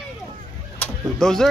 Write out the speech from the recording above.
Those are.